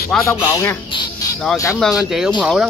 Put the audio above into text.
Quá tốc độ nha. Rồi cảm ơn anh chị ủng hộ rất.